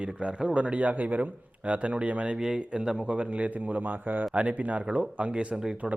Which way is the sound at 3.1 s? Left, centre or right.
Right.